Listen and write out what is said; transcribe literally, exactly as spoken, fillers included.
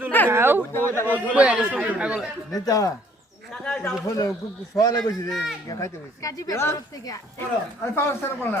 নেতা সকালে বসে খাইতে বসে। কাজী তরফ থেকে। আরে পাওয়ার সারা।